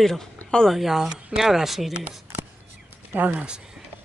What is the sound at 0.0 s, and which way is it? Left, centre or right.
Speech, centre.